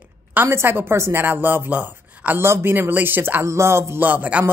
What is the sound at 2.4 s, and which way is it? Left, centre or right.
A woman's voice, right.